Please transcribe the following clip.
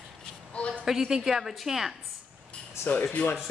Or do you think you have a chance? So if you want to